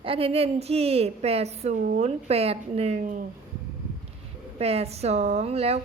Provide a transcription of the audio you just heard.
แอดให้เน้นที่ 80 81 82 แล้ว